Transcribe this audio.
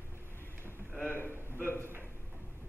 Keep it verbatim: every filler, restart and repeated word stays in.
Uh, but.